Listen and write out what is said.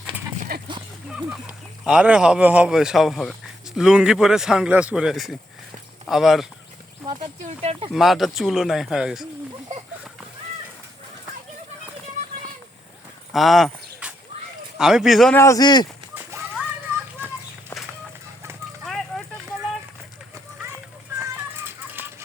আরে হবে হবে, সব হবে। লুঙ্গি পরে সানগ্লাস পরে আছি, আবার মাথার চুলটা মাটা চুলও নাই হয়ে গেছে। হ্যাঁ, আমি পিছনে আছি।